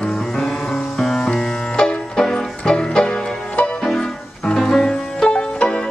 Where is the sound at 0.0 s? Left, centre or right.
Centre.